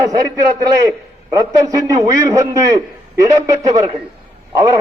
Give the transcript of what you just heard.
சரித்திரத்திலே ரத்தம் சிந்தி உயிர் தந்து இடம்பெற்றவர்கள். அவர்கள்.